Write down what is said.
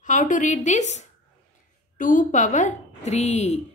How to read this? 2 power 3.